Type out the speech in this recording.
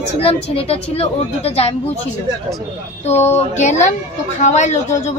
ছিলাম, ছেলেটা ছিল, ওর দুটো জাম্বু ছিল। তো গেলাম, তো খাওয়াইলো জোর।